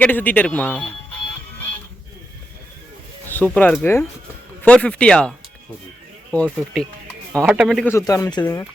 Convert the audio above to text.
அடிக்கடி சுற்றிட்டே இருக்குமா? சூப்பராக இருக்குது. 450-ஆ? 450. ஆட்டோமேட்டிக்காக சுற்ற ஆரம்பிச்சதுங்க.